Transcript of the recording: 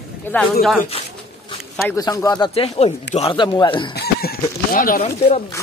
यता हुनुहुन्छ साइको सङ्घको अध्यक्ष। ओइ झर्छ मोबाइल। तेरो।